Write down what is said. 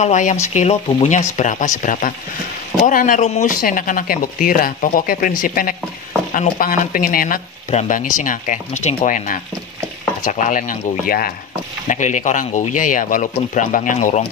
Kalau ayam sekilo bumbunya seberapa seberapa. Ora ana rumus enak-enak mbok dira. Pokoknya prinsipnya nek anu panganan pengen enak, brambangi sing akeh, mesti engko enak. Aja klalen nganggo uyah. Nek lilik ora nganggo uyah ya walaupun brambangnya ngurung.